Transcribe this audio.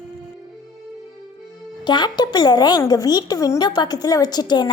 கேட்டபில்லரை எங்கள் வீட்டு விண்டோ பக்கத்தில் வச்சுட்டேன்.